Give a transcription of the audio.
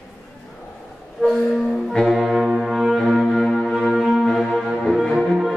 (no speech)